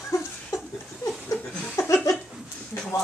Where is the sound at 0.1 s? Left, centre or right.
Left.